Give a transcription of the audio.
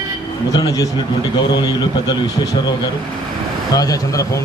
ముద్రణ చేసినటువంటి గౌరవనీయులు పెద్దలు విశ్వేశ్వరరావు గారు, రాజా చంద్ర.